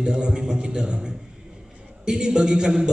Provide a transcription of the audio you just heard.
Dalami, makin dalami. Ini bagikan.